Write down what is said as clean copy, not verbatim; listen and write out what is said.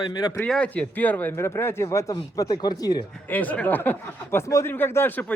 Мероприятие, первое мероприятие в этой квартире. Да. Посмотрим, как дальше пойдет.